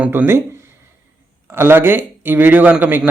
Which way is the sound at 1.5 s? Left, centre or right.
Right.